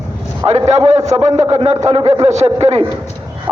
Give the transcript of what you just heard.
आणि त्यामुळे सबंध कन्नड तालुक्यातले शेतकरी.